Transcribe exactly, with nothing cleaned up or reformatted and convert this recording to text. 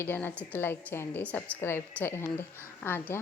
Video నచ్చితే like చేయండి, subscribe చేయండి. ఆద్య.